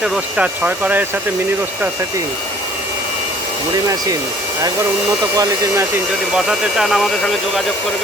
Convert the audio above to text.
Roaster 6 কড়াইয়ের সাথে mini roaster setting, মুড়ি মেশিন, একবার উন্নত কোয়ালিটির মেশিন। যদি বসাতে চান আমাদের সঙ্গে যোগাযোগ করবেন।